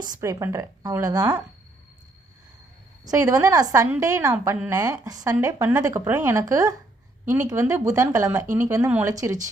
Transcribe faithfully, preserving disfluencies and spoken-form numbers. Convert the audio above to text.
Spray பண்ணுறேன், அவ்வளோதான். So இது வந்து நான் சண்டே நான் பண்ணேன். சண்டே பண்ணதுக்கப்புறம் எனக்கு இன்றைக்கி வந்து புதன்கிழமை, இன்றைக்கி வந்து முளைச்சிருச்சு.